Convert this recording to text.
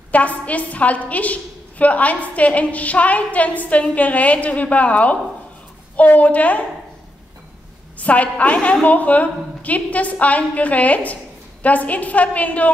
Das ist, halte ich für eins der entscheidendsten Geräte überhaupt. Oder seit einer Woche gibt es ein Gerät, das in Verbindung